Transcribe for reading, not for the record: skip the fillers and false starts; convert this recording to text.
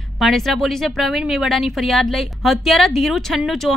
પાંડેસરા પોલીસે પ્રવીણ મેવાડાની ફરિયાદ લઈ હત્યારા ધીરુ છન્નુ.